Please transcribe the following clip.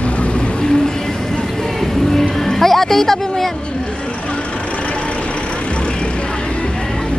Ay, ate, itabi mo yan.